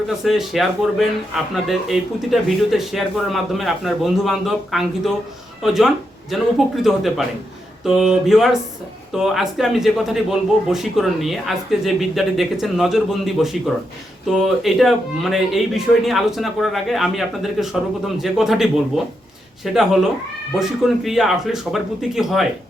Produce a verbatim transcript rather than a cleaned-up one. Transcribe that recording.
কাছে শেয়ার করবেন। আপনাদের এই প্রতিটা ভিডিওতে শেয়ার করার মাধ্যমে আপনার বন্ধু বান্ধব, কাঙ্ক্ষিত জন যেন উপকৃত হতে পারে। তো ভিউয়ার্স, তো আজকে আমি যে কথাটি বলবো বশীকরণ নিয়ে, আজকে যে বিদ্যাটি দেখেছেন নজরবন্দি বশীকরণ, তো এটা মানে এই বিষয় নিয়ে আলোচনা করার আগে আমি আপনাদেরকে সর্বপ্রথম যে কথাটি বলবো সেটা হলো, বশীকরণ ক্রিয়া আসলে সবার প্রতি কি হয়?